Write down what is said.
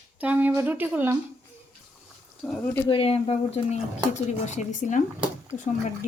তো আমি আবার রুটি করলাম। তো রুটি করে বাবুর জন্য খিচুড়ি বসিয়ে দিছিলাম। তো সোমবার।